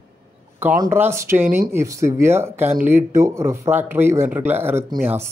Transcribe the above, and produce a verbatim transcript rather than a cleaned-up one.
Contrast staining, if severe, can lead to refractory ventricular arrhythmias.